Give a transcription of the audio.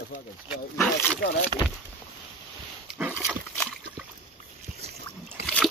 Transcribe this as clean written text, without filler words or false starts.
Fucking smoke. He's not happy.